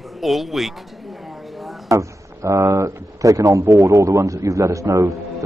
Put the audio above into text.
all week. I've taken on board all the ones that you've let us know.